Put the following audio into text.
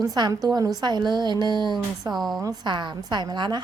3 ตัวหนูใส่เลย 1 2 3 ใส่มาแล้วนะ